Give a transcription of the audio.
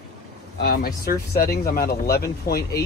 My surf settings, I'm at 11.8.